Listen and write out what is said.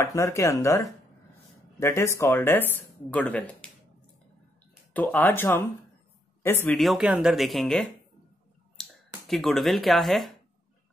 Partner के अंदर, that is called as goodwill. तो आज हम इस वीडियो के अंदर देखेंगे कि गुडविल क्या है।